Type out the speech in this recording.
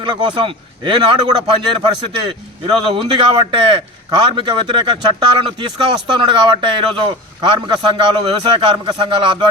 కోసం ఏనాడు కూడా పనిచేయని పరిస్థితి ఈరోజు ఉంది. కాబట్టే కార్మిక వ్యతిరేక చట్టాలను తీసుకువస్తున్నాడు. కాబట్టి ఈరోజు కార్మిక సంఘాలు, వ్యవసాయ కార్మిక సంఘాల ఆధ్వర్యంలో.